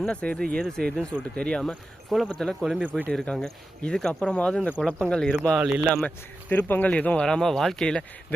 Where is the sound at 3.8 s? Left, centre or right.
Centre.